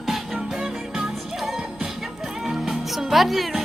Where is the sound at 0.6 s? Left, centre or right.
Centre.